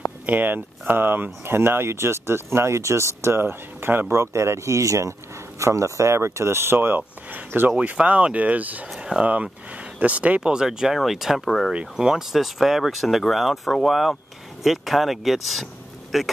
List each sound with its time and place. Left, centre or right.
0.3 s speech: right
4.1 s speech: right
7.0 s speech: right
7.7 s speech: right
8.9 s speech: centre
9.2 s speech: right
10.4 s speech: centre
11.7 s speech: centre